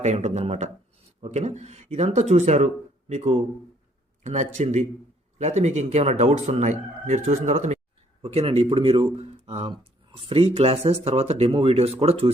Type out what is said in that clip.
అయి ఉంటుందన్నమాట. ఓకేనా? ఇదంతా చూశారు, మీకు నచ్చింది, లేకపోతే మీకు ఇంకేమైనా డౌట్స్ ఉన్నాయి మీరు చూసిన తర్వాత. ఓకేనండి. ఇప్పుడు మీరు ఫ్రీ క్లాసెస్ తర్వాత డెమో వీడియోస్ కూడా చూసి.